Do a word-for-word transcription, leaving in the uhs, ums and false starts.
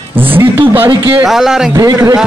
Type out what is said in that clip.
जीतू बारी के देख रेख।